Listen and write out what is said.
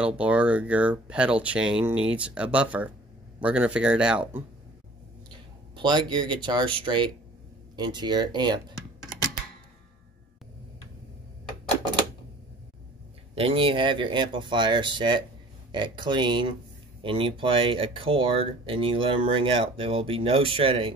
Pedalboard or your pedal chain needs a buffer. We're going to figure it out. Plug your guitar straight into your amp. Then you have your amplifier set at clean and you play a chord and you let them ring out. There will be no shredding.